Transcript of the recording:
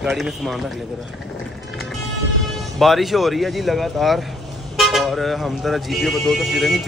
गाड़ी में सामान रख ले जरा। बारिश हो रही है जी लगातार और हम ज़रा जीपीओ पर दो तस्वीरें।